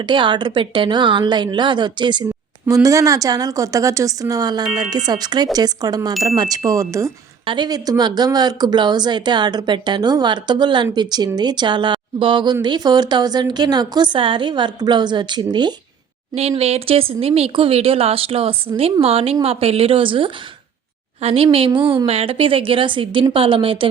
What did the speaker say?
ఒకటి ఆర్డర్ పెట్టాను ఆన్లైన్లో, అది వచ్చేసింది. ముందుగా నా ఛానల్ కొత్తగా చూస్తున్న వాళ్ళందరికీ సబ్స్క్రైబ్ చేసుకోవడం మాత్రం మర్చిపోవద్దు. శారీ విత్ మగ్గం వర్క్ బ్లౌజ్ అయితే ఆర్డర్ పెట్టాను. వర్తబుల్ అనిపించింది, చాలా బాగుంది. 4000కి నాకు శారీ వర్క్ బ్లౌజ్ వచ్చింది. నేను వేర్ చేసింది మీకు వీడియో లాస్ట్లో వస్తుంది. మార్నింగ్ మా పెళ్లి రోజు అని మేము మేడపి దగ్గర సిద్దినపాలెం అయితే.